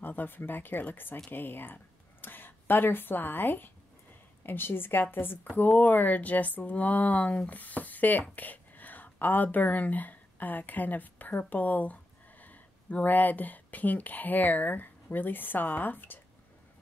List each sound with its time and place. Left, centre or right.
0.0 s speech: left